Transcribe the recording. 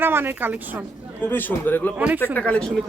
মানের কালেকশন, খুবই সুন্দর এগুলো, প্রত্যেকটা কালেকশনই।